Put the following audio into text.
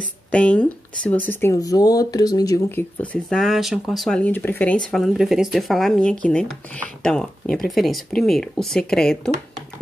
Tem, se vocês têm os outros, me digam o que vocês acham, qual a sua linha de preferência. Falando de preferência, eu ia falar a minha aqui, né? Então, ó, minha preferência. Primeiro, o Secreto.